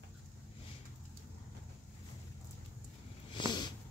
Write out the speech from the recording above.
(no speech)